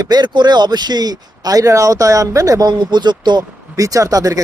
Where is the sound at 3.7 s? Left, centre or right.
Right.